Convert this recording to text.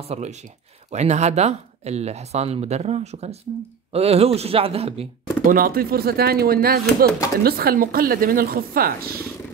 صار له إشي. وعندنا هذا الحصان المدرع، شو كان اسمه؟ هو شجاع ذهبي. ونعطيه فرصة ثانية والنازل ضد النسخة المقلدة من الخفاش.